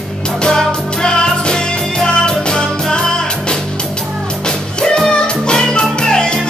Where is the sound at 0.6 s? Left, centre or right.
Centre.